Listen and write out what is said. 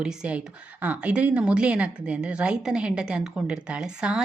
ತೋರಿಸಿ ಆಯಿತು. ಇದರಿಂದ ಮೊದಲೇ ಏನಾಗ್ತದೆ ಅಂದರೆ, ರೈತನ ಹೆಂಡತಿ ಅಂದ್ಕೊಂಡಿರ್ತಾಳೆ. ಸಾಲ.